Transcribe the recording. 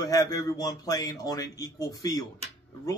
Have everyone playing on an equal field. The rule